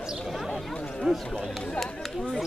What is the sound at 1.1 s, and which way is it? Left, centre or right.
Speech, right.